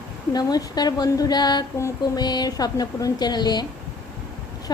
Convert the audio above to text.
নমস্কার বন্ধুরা, কুমকুমের স্বপ্নপূরণ চ্যানেলে।